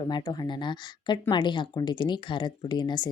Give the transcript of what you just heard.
Tomato ಹಣ್ಣನ್ನು cut ಮಾಡಿ ಹಾಕ್ಕೊಂಡಿದ್ದೀನಿ. ಖಾರದ ಪುಡಿಯನ್ನು.